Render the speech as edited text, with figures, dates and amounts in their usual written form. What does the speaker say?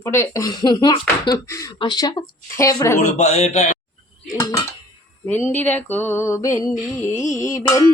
পরে আচ্ছা। এটা ভেন্ডি দেখো, ভেন্ডি ভেন্ডি।